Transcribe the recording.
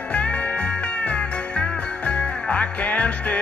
I can still.